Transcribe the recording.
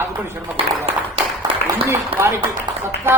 నాగఫణి శర్మ గురువు గారు. ఎన్ని వారికి సత్కార.